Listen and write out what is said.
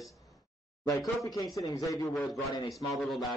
Like Kofi Kingston and Xavier Woods brought in a small little ladder.